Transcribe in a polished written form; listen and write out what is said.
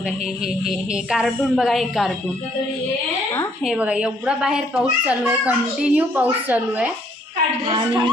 हे हे हे हे कार्टून बघा, हे कार्टून. हा, हे बघा, एवढा बाहेर पाऊस चालू आहे, कंटिन्यू पाऊस चालू आहे आणि.